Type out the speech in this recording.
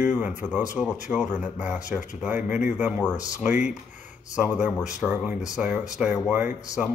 And for those little children at Mass yesterday, many of them were asleep. Some of them were struggling to stay awake. Some